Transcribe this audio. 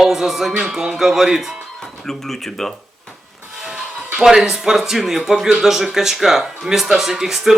Пауза, заминка, он говорит: Люблю тебя. Парень спортивный, побьет даже качка. Вместо всяких.